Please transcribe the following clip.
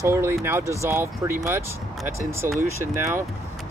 Totally now dissolved pretty much. That's in solution now.